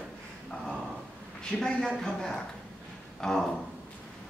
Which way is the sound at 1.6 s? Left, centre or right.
Centre.